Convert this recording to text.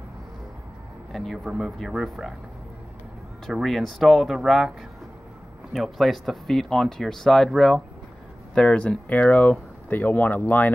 And you've removed your roof rack. To reinstall the rack, you'll place the feet onto your side rail. There is an arrow that you'll want to line